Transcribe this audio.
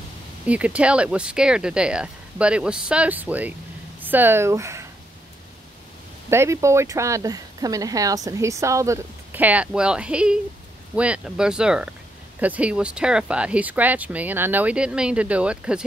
You could tell it was scared to death, but it was so sweet. So baby boy tried to come in the house, and he saw the cat. Well, he went berserk because he was terrified. He scratched me, and I know he didn't mean to do it because